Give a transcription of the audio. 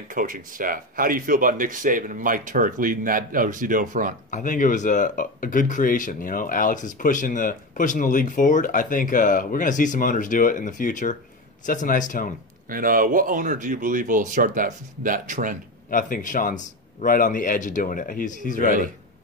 Coaching staff. How do you feel about Nick Saban and Mike Turk leading that OCDO front? I think it was a good creation. You know, Alex is pushing the league forward. I think we're going to see some owners do it in the future. It sets a nice tone. And what owner do you believe will start that trend? I think Sean's right on the edge of doing it. He's ready.